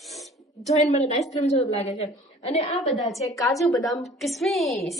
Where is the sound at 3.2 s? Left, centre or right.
Centre.